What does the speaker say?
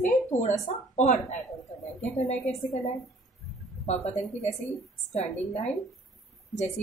में थोड़ा सा और ऐड ऑन करना है। क्या करना है, कैसे करना है, पापा के जैसे ही स्टैंडिंग लाइन, जैसे।